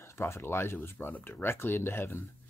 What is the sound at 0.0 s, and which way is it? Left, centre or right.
Speech, left.